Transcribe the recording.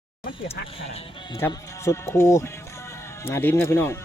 มันสิหักขนาด ครับ สุดคูหน้าดินครับพี่น้อง